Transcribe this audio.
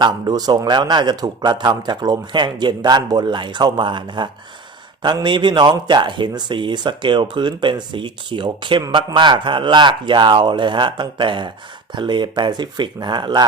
ต่ำดูทรงแล้วน่าจะถูกกระทำจากลมแห้งเย็นด้านบนไหลเข้ามานะฮะ ทั้งนี้พี่น้องจะเห็นสีสเกลพื้นเป็นสีเขียวเข้มมากๆฮะลากยาวเลยฮะตั้งแต่ทะเลแปซิฟิกนะฮะลาก